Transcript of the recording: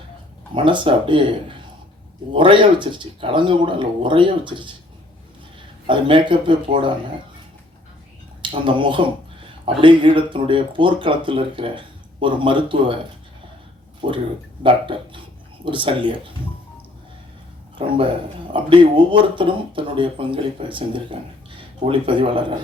மனசை அப்படியே உறைய வச்சிருச்சு. கலங்க கூட இல்லை, உறைய வச்சிருச்சு. அது மேக்கப்பே போடாமல் அந்த முகம் அப்படியே ஈழத்தினுடைய போர்க்களத்தில் இருக்கிற ஒரு மருத்துவ, ஒரு டாக்டர், ஒரு சல்லியர். ரொம்ப அப்படியே ஒவ்வொருத்தரும் தன்னுடைய பங்களிப்பை செஞ்சுருக்காங்க. ஒளிப்பதிவாளராக.